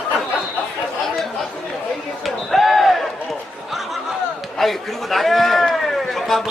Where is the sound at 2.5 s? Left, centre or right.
Centre.